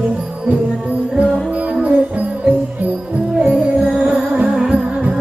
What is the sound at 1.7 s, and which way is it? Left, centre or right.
Music, right.